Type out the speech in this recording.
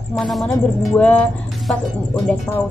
Kemana-mana berdua. Pas udah tahu.